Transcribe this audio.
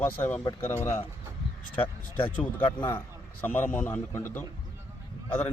ಬಾಬಾ ಸಾಹೇಬ್ ಅಂಬೇಡ್ಕರ್ ಅವರ ಸ್ಟ್ಯಾಚ್ಯೂ ಉದ್ಘಾಟನಾ ಸಮಾರಂಭವನ್ನು ಹಮ್ಮಿಕೊಂಡಿದ್ದು, ಅದರ.